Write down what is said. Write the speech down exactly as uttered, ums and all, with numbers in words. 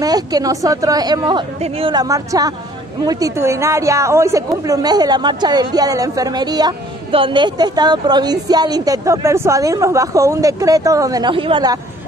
Mes que nosotros hemos tenido una marcha multitudinaria. Hoy se cumple un mes de la marcha del Día de la Enfermería, donde este Estado provincial intentó persuadirnos bajo un decreto donde nos iban a